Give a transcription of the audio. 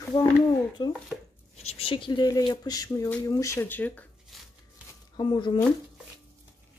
Kıvamı oldu. Hiçbir şekilde ele yapışmıyor. Yumuşacık hamurumun.